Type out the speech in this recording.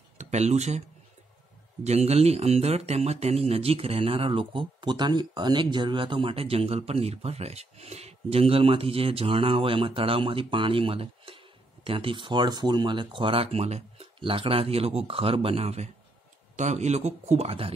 તો પહેલું છે, જંગલની અંદર તેમજ તેની નજીક રહેનારા લોકો પોતાની અનેક જરૂરિયાતો માટે જંગલ પર નિર્ભર રહે છે. જંગલમાંથી જે ઝરણા હોય એમાં તળાવમાંથી પાણી મળે, ત્યાંથી ફળ ફૂલ મળે, ખોરાક મળે, લાકડાથી એ લોકો ઘર બનાવે, તો એ લોકો ખૂબ આધારિત.